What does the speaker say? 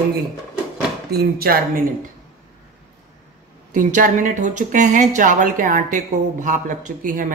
3-4 minute. 3-4 minute हो चुके हैं। चावल के आटे को भाप लग चुकी है।